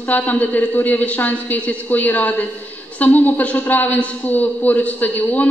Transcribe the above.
Там, де територія Вільшанської сільської ради, в самому Першотравенську поруч стадіон.